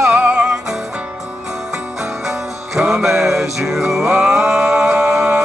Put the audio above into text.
Come as you are.